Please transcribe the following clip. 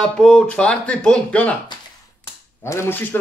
Pół, czwarty punkt, piona. Ale musisz.